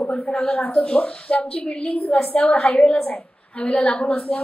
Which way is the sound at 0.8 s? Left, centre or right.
Left.